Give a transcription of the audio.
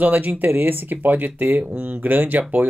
Zona de interesse que pode ter um grande apoio.